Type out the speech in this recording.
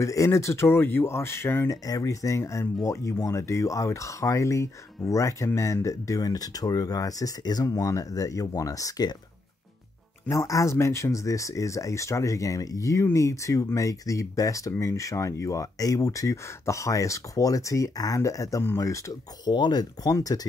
Within the tutorial, you are shown everything and what you want to do. I would highly recommend doing the tutorial, guys. This isn't one that you want to skip. Now, as mentioned, this is a strategy game. You need to make the best moonshine you are able to, the highest quality and at the most quantity.